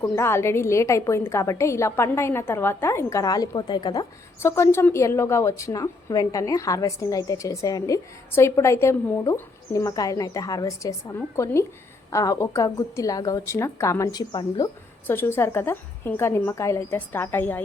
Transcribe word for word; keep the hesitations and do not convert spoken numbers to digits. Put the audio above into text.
Already late అయిపోయింది కాబట్టి ఇలా పండు అయిన తర్వాత ఇంకా రాలిపోతాయి కదా. సో కొంచెం ఎల్లోగా వచ్చిన వెంటనే హార్వెస్టింగ్ అయితే చేసేయండి. సో ఇప్పుడైతే మూడు నిమ్మకాయలను అయితే హార్వెస్ట్ చేసాము. కొన్ని ఒక గుత్తిలాగా వచ్చిన కామంచి పండ్లు. సో చూసారు కదా, ఇంకా నిమ్మకాయలు అయితే స్టార్ట్ అయ్యాయి.